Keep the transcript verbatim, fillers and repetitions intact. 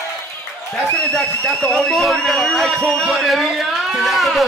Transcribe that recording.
That shit is actually, that's the only song we got on iTunes right now. So y'all can go.